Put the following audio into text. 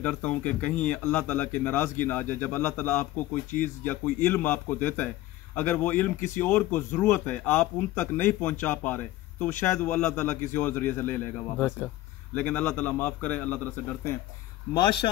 डरता हूँ कि कहीं अल्लाह ताला की नाराज़गी ना आ जाए। जब अल्लाह ताला आपको कोई चीज़ या कोई इल्म आपको देता है, अगर वो इल्म किसी और को ज़रूरत है, आप उन तक नहीं पहुँचा पा रहे, तो शायद वो अल्लाह ताला किसी और ज़रिए से ले लेगा वापस। लेकिन अल्लाह ताला माफ़ करे, अल्लाह ताला से डरते हैं। माशा।